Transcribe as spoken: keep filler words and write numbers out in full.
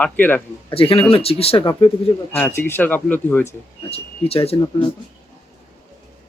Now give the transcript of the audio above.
আটকে রাখেনি। আচ্ছা, এখানে কোনো চিকিৎসার গাফিলতি খুঁজে পাচ্ছেন? হ্যাঁ, চিকিৎসার গাফিলতি হয়েছে। আচ্ছা, কি চাইছেন আপনারা এখন?